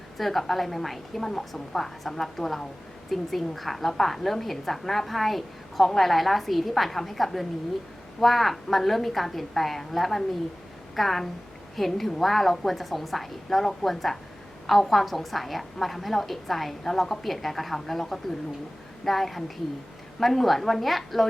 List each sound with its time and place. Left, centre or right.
0.2 s a woman's voice: centre